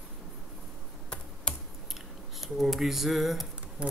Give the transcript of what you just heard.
So obj.